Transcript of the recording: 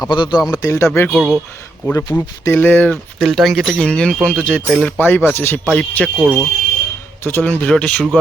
আপাতত আমরা তেলটা বের করব, করে পুরো তেল ট্যাঙ্কি থেকে ইঞ্জিন পর্যন্ত যে তেলের পাইপ আছে সেই পাইপ চেক করব। তো চলুন ভিডিওটি শুরু করা।